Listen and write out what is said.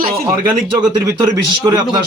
Organic জগতের ভিতরে বিশেষ করে আপনার।